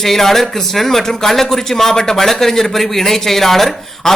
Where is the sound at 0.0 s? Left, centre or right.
Centre.